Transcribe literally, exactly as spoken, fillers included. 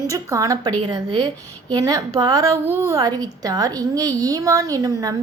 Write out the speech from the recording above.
காணப்படுகிறது என பாரவூ அறிவித்தார். இங்கே ஈமான் எனும்.